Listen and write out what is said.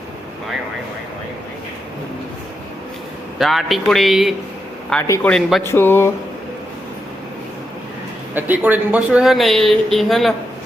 આ ટીકુડી, આ ટીકુડીને બચ્ચું, આ ટીકુડીને બસું છે ને એ છે ને.